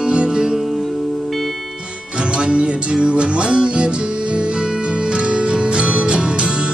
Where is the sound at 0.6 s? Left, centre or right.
Centre.